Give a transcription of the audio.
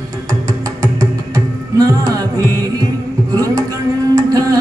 नाभी हृत्कंठ.